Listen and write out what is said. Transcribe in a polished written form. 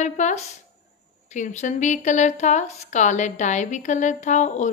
हमारे पास क्रिम्सन भी एक कलर था, स्कारलेट डाई भी कलर था और।